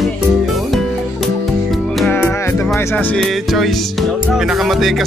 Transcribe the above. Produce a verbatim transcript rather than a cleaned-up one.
Yun. Mga, ito pa isa si Choice. Pinakamatikas.